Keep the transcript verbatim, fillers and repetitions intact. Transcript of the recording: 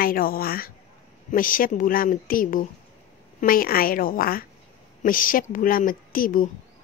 အိုင်တော့ဝါမရှက်ဘူးလားမသိဘူး။ ไม่อายหรอวะ မရှက်ဘူးလားမသိဘူး။